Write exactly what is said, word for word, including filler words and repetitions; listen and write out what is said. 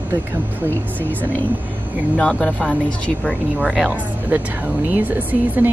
The complete seasoning. You're not gonna find these cheaper anywhere else. The Tony's seasoning.